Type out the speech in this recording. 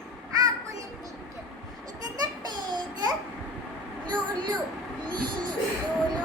ആ കുളിപ്പിക്കും. ഇതിന്റെ പേര് ലുലു, ലീലി, ലുലു.